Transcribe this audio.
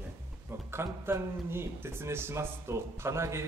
簡単に説明しますと、鼻毛。